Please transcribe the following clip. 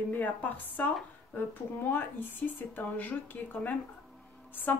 Mais à part ça, pour moi, ici, c'est un jeu qui est quand même sympa.